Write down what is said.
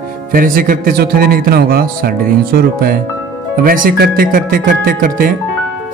फिर ऐसे करते चौथे दिन कितना होगा, 350 रुपये। अब ऐसे करते करते करते करते।